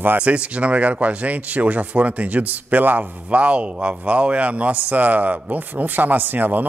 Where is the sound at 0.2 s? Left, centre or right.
Right.